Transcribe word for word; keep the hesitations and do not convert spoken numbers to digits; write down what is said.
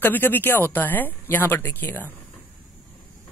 कभी कभी क्या होता है, यहाँ पर देखिएगा।